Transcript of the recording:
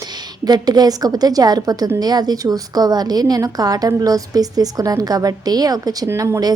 గట్టిగా వేసుకోకపోతే జారిపోతుంది, అది చూసుకోవాలి. నేను cotton blouse piece తీసుకున్నాను కాబట్టి ఒక చిన్న ముడి.